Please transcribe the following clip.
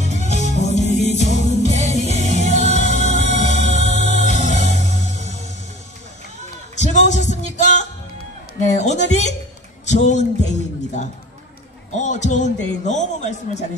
오늘이 좋은 데이야. 즐거우셨습니까? 네, 오늘이 좋은 데이입니다. 좋은 데이. 너무 말씀을 잘해.